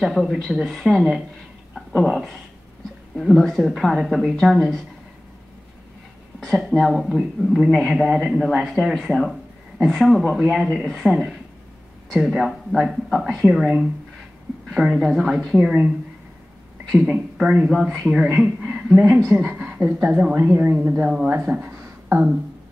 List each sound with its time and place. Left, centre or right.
0.0 s speech: centre
6.5 s speech: centre
15.5 s speech: centre
16.9 s a woman's voice: centre